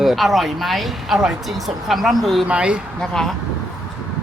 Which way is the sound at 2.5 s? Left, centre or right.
Centre.